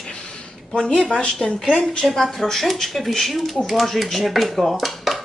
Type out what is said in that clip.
Ponieważ ten krem trzeba troszeczkę wysiłku włożyć, żeby go